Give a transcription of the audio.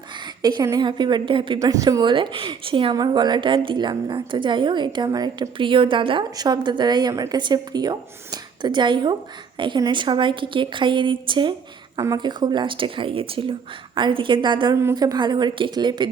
এখানে happy birthday happy birthday বলে সেই আমার গলাটা আর দিলাম না। তো যাই হোক, এটা আমার একটা প্রিয় দাদা, সব দাদারাই আমার কাছে প্রিয়। তো যাই হোক, এখানে সবাইকে কেক খাইয়ে দিচ্ছে, আমাকে খুব লাস্টে খাইয়েছিল। আর এদিকে দাদার মুখে ভালো করে কেক লেপে।